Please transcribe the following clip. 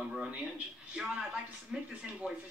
Number on the engine. Your Honor, I'd like to submit this invoice.